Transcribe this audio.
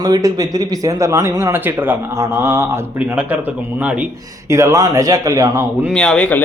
வீட்டுக்கு போய் திருப்பி சேர்ந்துடலாம்னு இவங்க நினச்சிட்டு இருக்காங்க. ஆனால் அப்படி நடக்கிறதுக்கு முன்னாடி இதெல்லாம் நிஜ கல்யாணம், உண்மையாகவே கல்யாணம்.